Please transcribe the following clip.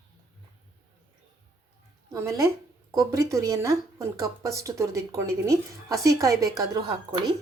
ಆಮೇಲೆ ಕೊಬ್ಬರಿ ತುರಿಯನ್ನು ಒಂದು ಕಪ್ಪಷ್ಟು ತುರಿದಿಟ್ಕೊಂಡಿದ್ದೀನಿ. ಹಸಿಕಾಯಿ ಬೇಕಾದರೂ ಹಾಕ್ಕೊಳ್ಳಿ.